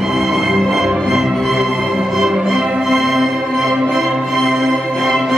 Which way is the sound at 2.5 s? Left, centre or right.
Right.